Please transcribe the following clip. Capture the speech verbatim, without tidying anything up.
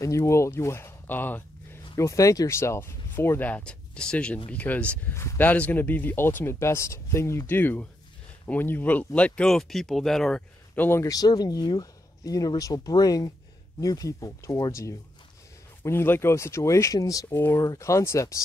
And you will, you will, uh, you'll thank yourself for that decision, because that is gonna be the ultimate best thing you do. And when you re- let go of people that are no longer serving you, the universe will bring new people towards you. When you let go of situations or concepts,